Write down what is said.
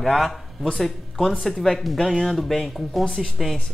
Quando você estiver ganhando bem, com consistência,